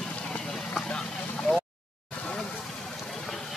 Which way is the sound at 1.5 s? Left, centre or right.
Left.